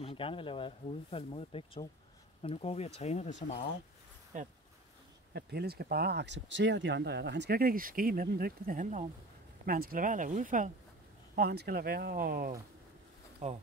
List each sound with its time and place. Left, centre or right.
0.0 s speech: left
4.3 s speech: right